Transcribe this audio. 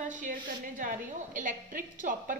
Share करने जा रही हूँ इलेक्ट्रिक चॉपर।